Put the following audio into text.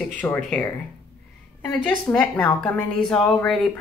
Shorthair. And I just met Malcolm, and he's already